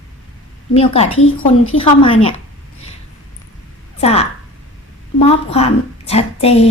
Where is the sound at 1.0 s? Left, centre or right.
Left.